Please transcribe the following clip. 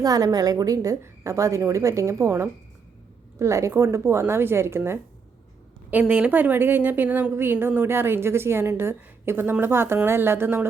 ഗാനമേളയും കൂടി ഉണ്ട്. അപ്പോൾ അതിനുകൂടി പറ്റിയെങ്കിൽ പോകണം. പിള്ളേരെ കൊണ്ട് പോകാമെന്നാണ് വിചാരിക്കുന്നത്. എന്തെങ്കിലും പരിപാടി കഴിഞ്ഞാൽ പിന്നെ നമുക്ക് വീണ്ടും ഒന്നുകൂടി അറേഞ്ചൊക്കെ ചെയ്യാനുണ്ട്. ഇപ്പം നമ്മൾ പാത്രങ്ങളെല്ലാതും നമ്മൾ.